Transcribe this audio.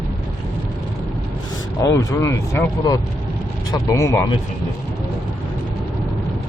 아우, 저는 생각보다 차 너무 마음에 드는데.